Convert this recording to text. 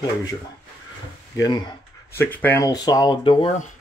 Closure. Again, 6-panel solid door.